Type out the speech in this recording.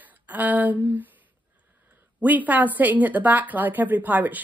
We found sitting at the back like every pirate